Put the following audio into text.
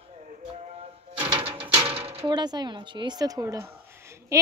थोड़ा सा ही होना चाहिए इससे थोड़ा।